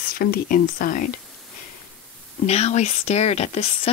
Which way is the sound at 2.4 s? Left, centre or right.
Left.